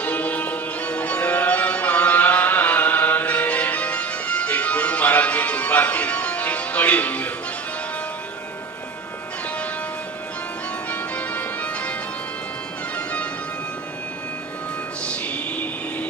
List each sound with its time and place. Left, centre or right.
0.0 s music: left
10.8 s music: left
15.0 s music: centre